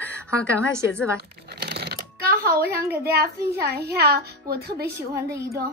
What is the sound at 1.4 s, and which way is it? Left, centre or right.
Shuffling cards, right.